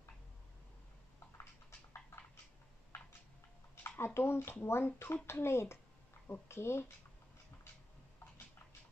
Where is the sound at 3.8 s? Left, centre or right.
Left.